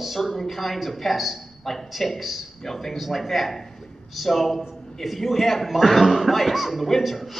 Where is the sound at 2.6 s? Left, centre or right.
Centre.